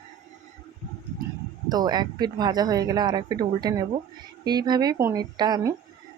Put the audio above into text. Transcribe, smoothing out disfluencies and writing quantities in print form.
তো এক পিঠ ভাজা হয়ে গেলে আর এক পিঠ উল্টে নেব। এইভাবেই পনিরটা আমি।